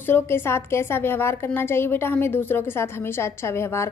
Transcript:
दूसरों के साथ कैसा व्यवहार करना चाहिए? बेटा हमें दूसरों के साथ हमेशा अच्छा व्यवहार।